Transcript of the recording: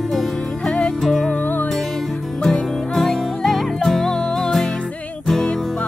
Cùng thế thôi, mình anh lẻ loi duyên kiếp.